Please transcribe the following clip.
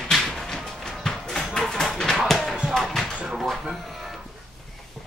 There's no fucking odds to stop him, said a workman.